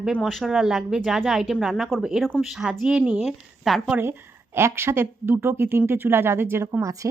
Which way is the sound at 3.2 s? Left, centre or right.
Centre.